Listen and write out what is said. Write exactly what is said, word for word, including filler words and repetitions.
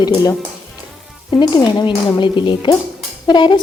വരുമല്ലോ. എന്നിട്ട് വേണം ഇനി നമ്മളിതിലേക്ക് ഒരര.